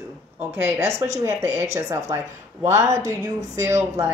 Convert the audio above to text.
Okay, that's what you have to ask yourself. Like, why do you feel